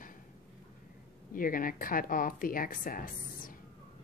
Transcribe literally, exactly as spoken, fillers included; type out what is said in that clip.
You're gonna cut off the excess.